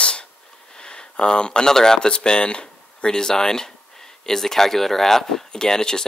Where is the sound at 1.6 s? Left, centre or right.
Centre.